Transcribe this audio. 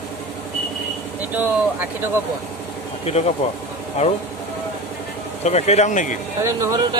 এইটো 80 টকা পোৱা। 80 টকা পোৱা। আৰু চব একেই দাম নেকি? খালি নহৰুটো।